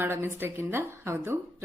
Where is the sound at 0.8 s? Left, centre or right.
Right.